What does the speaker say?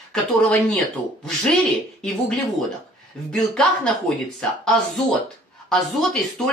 Которого нету в жире и в углеводах. В белках находится азот. Азот есть только